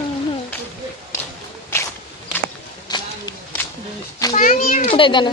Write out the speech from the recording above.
উঠাই দেন।